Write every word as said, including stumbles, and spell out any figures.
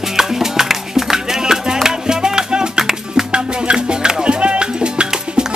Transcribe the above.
Y de lo dará trabajo para progresar.